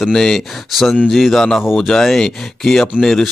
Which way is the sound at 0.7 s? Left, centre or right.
Centre.